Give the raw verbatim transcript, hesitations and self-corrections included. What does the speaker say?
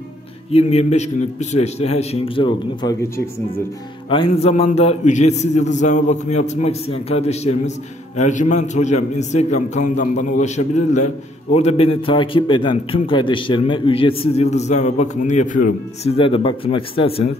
yirmi yirmi beş günlük bir süreçte her şeyin güzel olduğunu fark edeceksinizdir. Aynı zamanda ücretsiz yıldızname bakımı yaptırmak isteyen kardeşlerimiz Ercüment Hocam Instagram kanalından bana ulaşabilirler. Orada beni takip eden tüm kardeşlerime ücretsiz yıldızname bakımını yapıyorum. Sizler de baktırmak isterseniz.